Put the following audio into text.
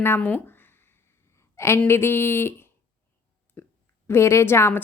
తిన్నాము. అండ్ ఇది వేరే జామ.